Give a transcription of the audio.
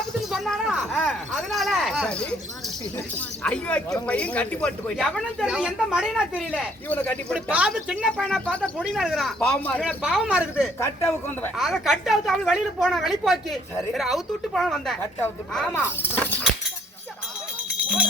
சொன்னானா? அதனால ஐயோ பையன் கட்டி போட்டு போயிட்டான். எவனும் தெரியல, எந்த மடையனா தெரியல. இவனை கட்டி போட்டு இப்படி பார்த்து சின்ன பையனா பார்த்தா பொடினா இருக்கிறான். பாவமா இருக்கு. இவனை பாவமா இருக்குது. கட்டவுக்கு வந்தவன். அதை கட்ட அவுத்து அவன் வெளியில போனான், வெளி போச்சு. சரி. சரி, அவுத்து விட்டு போன வந்தேன். கட்ட அவுத்து. ஆமா.